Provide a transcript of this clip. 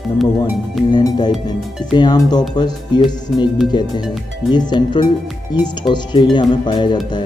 Number 1, inland taipan. इसे आमतौर पर स्पीयर स्नेक भी कहते हैं। ये सेंट्रल ईस्ट ऑस्ट्रेलिया में पाया जाता है।